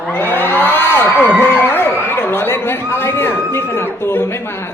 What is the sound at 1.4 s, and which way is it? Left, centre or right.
A man's voice, left.